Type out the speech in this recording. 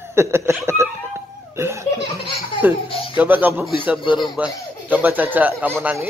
Coba kamu bisa berubah. Coba Caca, kamu nangis.